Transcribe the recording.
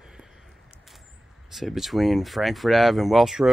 Say between Frankford Ave and Welsh Road.